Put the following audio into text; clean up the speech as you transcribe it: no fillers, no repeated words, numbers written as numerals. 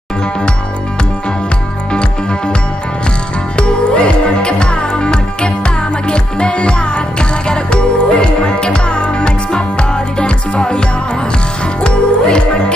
Ooh, ma che ba, ma che ba, ma che bella. Gotta get a ooh, ma che ba, makes my body dance for ya. Ooh, ma.